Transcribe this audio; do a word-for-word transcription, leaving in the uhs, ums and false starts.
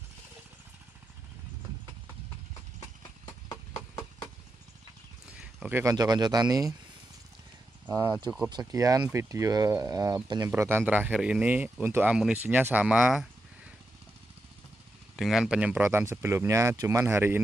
Oke konco-konco tani, uh, cukup sekian video uh, penyemprotan terakhir ini. Untuk amunisinya sama dengan penyemprotan sebelumnya, cuman hari ini.